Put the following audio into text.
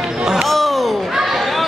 Oh.